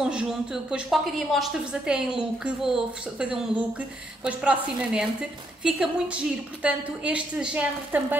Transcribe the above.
Conjunto, depois qualquer dia mostro-vos até em look, vou fazer um look, depois proximamente, fica muito giro, portanto este género também.